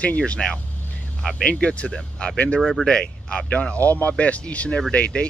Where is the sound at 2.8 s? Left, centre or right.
Centre.